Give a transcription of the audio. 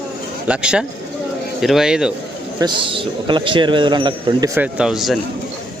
1,25,000 plus 1,25,000, 1,25,000.